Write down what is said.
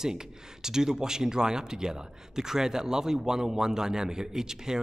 Sink, to do the washing and drying up together, to create that lovely one-on-one dynamic of each parent.